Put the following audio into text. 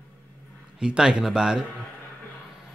He thinking about it.